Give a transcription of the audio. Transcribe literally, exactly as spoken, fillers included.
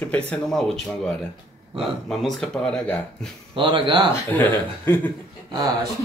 Eu pensei numa última agora. Ah. Uma, uma música pra Hora H. Hora H? Pô. Ah, acho que.